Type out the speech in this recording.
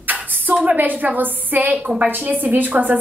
Super beijo pra você, compartilha esse vídeo com as suas